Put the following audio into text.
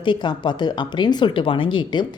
காப்பாற்று அப்படின்னு சொல்லிட்டு வணங்கிட்டு.